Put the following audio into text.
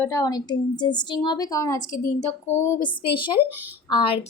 অনেকটা ইন্টারেস্টিং হবে, কারণ আজকে দিনটা খুব স্পেশাল। আর।